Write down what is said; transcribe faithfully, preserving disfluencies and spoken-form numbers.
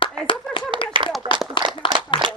E, Zapraszamy na środek wszystkich naszych patronów.